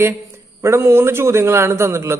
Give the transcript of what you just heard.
ഇവിടെ മൂന്ന് ചോദ്യങ്ങളാണ് തന്നിട്ടുള്ളത്.